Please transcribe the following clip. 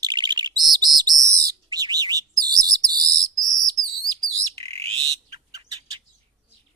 (no speech)